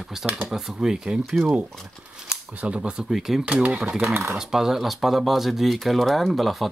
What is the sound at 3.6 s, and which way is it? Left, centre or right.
Speech, centre.